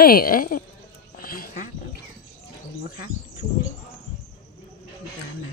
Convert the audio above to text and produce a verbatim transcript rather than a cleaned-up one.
Ấy. Nó khác lắm. Nó khác chú lắm.